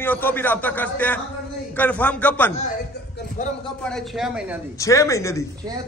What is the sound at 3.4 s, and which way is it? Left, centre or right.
Speech, left.